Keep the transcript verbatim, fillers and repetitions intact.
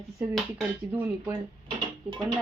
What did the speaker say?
ती सगळी तिकडची दोन्ही पण ते पण.